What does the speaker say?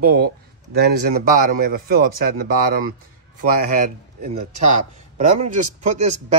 Bolt then is in the bottom. We have a Phillips head in the bottom, flathead in the top. But I'm gonna just put this back.